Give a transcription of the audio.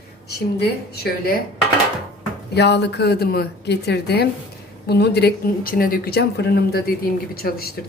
Şimdi şöyle yağlı kağıdımı getirdim. Bunu direkt bunun içine dökeceğim. Fırınımda dediğim gibi çalıştırdım.